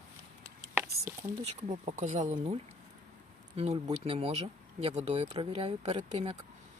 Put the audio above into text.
Секундочку, бо показало 0. 0 бути не може. Я водою провіряю перед тим, як.